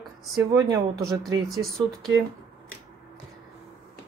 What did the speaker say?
Сегодня вот уже третьи сутки.